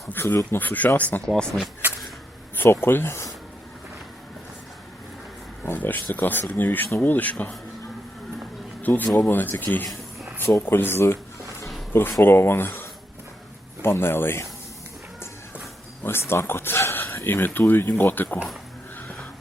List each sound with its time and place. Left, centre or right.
0.1 s speech: left
1.2 s speech: centre
2.6 s speech: left
5.6 s speech: left
8.8 s speech: left
12.2 s speech: left
16.0 s speech: left